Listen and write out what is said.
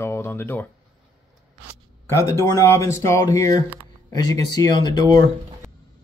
On the door. Got the doorknob installed here, as you can see on the door.